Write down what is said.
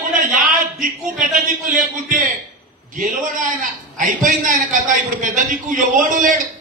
Yeah దిక్కు పెద్ద దిక్కు లేకుంటే గెలవడు ఆయన. అయిపోయింది ఆయన కథ. ఇప్పుడు పెద్ద దిక్కు ఎవడు లేడు.